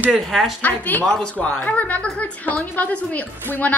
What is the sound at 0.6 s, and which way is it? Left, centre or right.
Speech, left.